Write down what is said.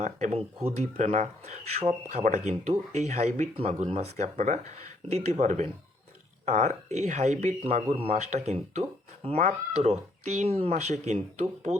এবং খুদি পেনা সব খাবারটা কিন্তু এই হাইব্রিড মাগুর মাছকে আপনারা দিতে পারবেন। আর এই হাইব্রিড মাগুর মাছটা কিন্তু মাত্র 3 মাসে কিন্তু।